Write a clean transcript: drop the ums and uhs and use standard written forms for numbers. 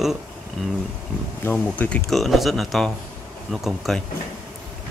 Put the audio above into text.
Nó một cái kích cỡ nó rất là to, nó cồng kềnh.